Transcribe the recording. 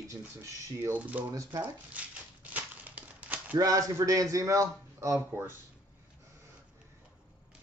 Agents of S.H.I.E.L.D. bonus pack. You're asking for Dan's email? Of course.